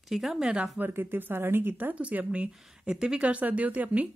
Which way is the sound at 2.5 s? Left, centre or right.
Centre.